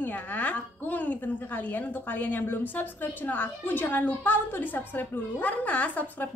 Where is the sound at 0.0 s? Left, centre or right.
Left.